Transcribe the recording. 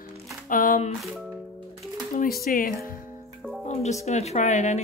Let me see. I'm just gonna try it anyway.